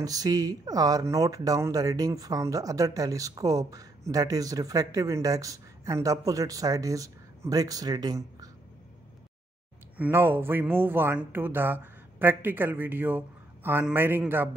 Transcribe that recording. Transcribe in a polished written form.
See or note down the reading from the other telescope, that is refractive index, and the opposite side is Brix reading. Now we move on to the practical video on measuring the